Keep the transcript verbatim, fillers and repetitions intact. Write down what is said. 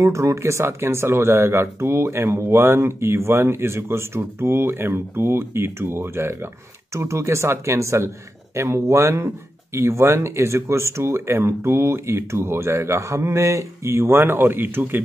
Root root के साथ cancel हो जाएगा, two m one E one is equals to two m two E two हो जाएगा। टू टू के साथ cancel, m one E one is equals to m two E two हो जाएगा। हमने ई वन और ई टू के।